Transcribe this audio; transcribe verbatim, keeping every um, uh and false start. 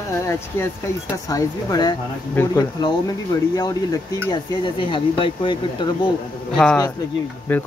H के S का इसका साइज भी बड़ा है और ये फुलाव में भी बड़ी है और ये लगती भी ऐसी है जैसे हैवी बाइक को एक टर्बो हाँ लगी हुई है। बिल्कुल।